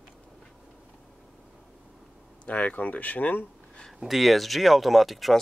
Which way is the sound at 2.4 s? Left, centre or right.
Left.